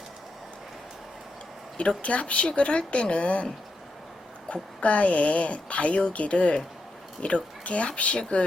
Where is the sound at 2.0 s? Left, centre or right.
Left.